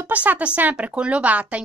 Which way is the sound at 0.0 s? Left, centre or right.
Right.